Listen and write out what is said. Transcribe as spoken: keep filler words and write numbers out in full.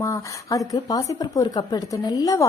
அதுக்கு பாசிப்பருப்பு ஒரு கப் எடுத்து நல்லா.